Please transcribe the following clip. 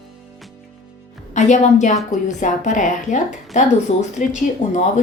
А я вам дякую за перегляд та до зустрічі у нових